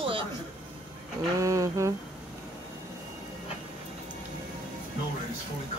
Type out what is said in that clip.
Mm-hmm.